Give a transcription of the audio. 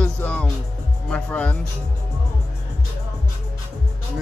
My friends.